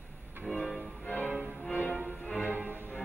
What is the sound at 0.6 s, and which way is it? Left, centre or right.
Music, centre.